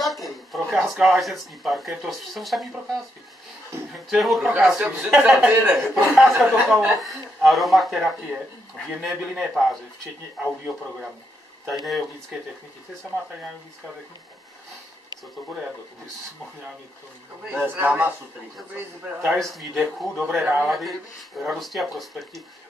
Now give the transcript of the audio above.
Taky. Procházka lázeňský parkem, to jsou samý procházky. To je od procházky. Procházka to ty ne. Procházka to slovo. Aromaterapie v jemné bylinné páře, včetně audioprogramu, tajné jogické techniky. To je samá tajná jogická technika. Co to bude, Jardo? To bys mohl nějak to... To je z Kama Sutry. Tajemství dechu, dobré nálady, radosti a prosperity.